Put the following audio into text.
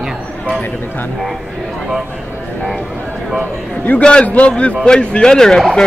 Nha. Metropolitan. You guys love this place the other episode.